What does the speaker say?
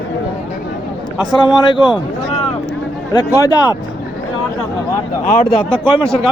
আসসালামু আলাইকুম। এটা কয় দাঁত? 8 দাঁত। না কয় মাসের?